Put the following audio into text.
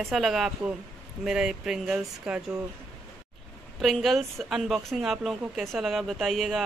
कैसा लगा आपको मेरा ये प्रिंगल्स का जो प्रिंगल्स अनबॉक्सिंग आप लोगों को कैसा लगा बताइएगा।